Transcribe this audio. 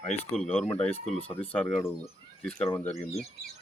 High school, government high school Satish sir గారు తీసుకురావడం జరిగింది.